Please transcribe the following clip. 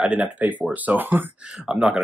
I didn't have to pay for it, so I'm not going to